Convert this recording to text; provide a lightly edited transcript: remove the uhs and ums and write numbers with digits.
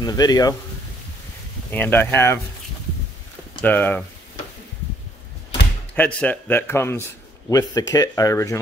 In the video, and I have the headset that comes with the kit I originally.